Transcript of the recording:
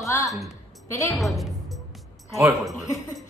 はベレー帽です。はいはいはい。